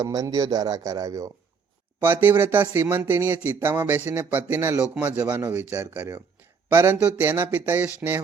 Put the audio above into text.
સંબંધીઓ દ્વારા કરાવ્યો. પતિવ્રતા સીમંતિનીએ ચિતામાં બેસીને પતિના લોકમાં જવાનો વિચાર કર્યો, પરંતુ તેના પિતાએ સ્નેહ.